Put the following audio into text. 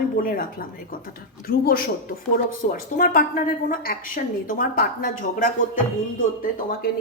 বলে রাখলাম এই কথাটা, ধ্রুব সত্য। Four of swords, তোমার পার্টনারের কোনো অ্যাকশন নেই। তোমার পার্টনার ঝগড়া করতে, ভুল ধরতে, তোমাকে।